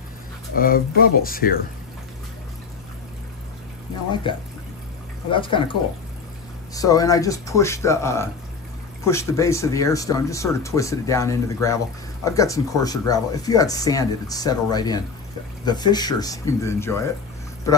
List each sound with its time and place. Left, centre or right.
0.6 s speech: left
4.1 s speech: centre
6.7 s speech: centre